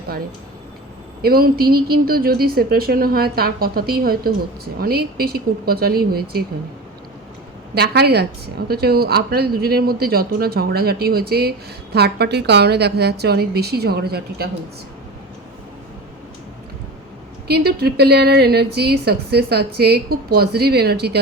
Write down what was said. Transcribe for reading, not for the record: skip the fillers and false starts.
পারে। এবং তিনি কিন্তু যদি সেপারেশন হয়, তার কথাতেই হয়তো হচ্ছে। অনেক বেশি কুটকচালি হয়েছে এখানে, দেখাই যাচ্ছে। অথচ আপনাদের দুজনের মধ্যে যত না ঝগড়াঝাটি হয়েছে, থার্ড পার্টির কারণে দেখা যাচ্ছে অনেক বেশি ঝগড়াঝাটিটা হয়েছে। কিন্তু triple 9-এর এনার্জি, সাকসেস আছে, খুব পজিটিভ এনার্জিতে।